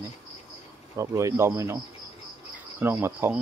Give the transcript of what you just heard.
នេះរាប់រយដុំឯនោះក្នុងមួយធុង។